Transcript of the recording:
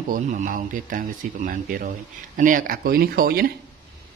ប្អូន1ម៉ោងទៀតតើវាស៊ីប្រមាណ200អានេះអាគុយនេះខូចណា។